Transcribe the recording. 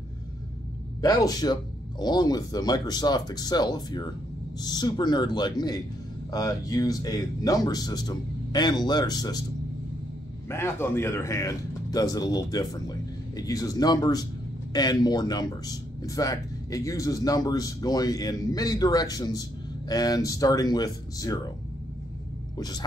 Battleship, along with the Microsoft Excel, if you're super nerd like me, use a number system and a letter system. Math, on the other hand, does it a little differently. It uses numbers and more numbers. In fact, it uses numbers going in many directions and starting with zero, which is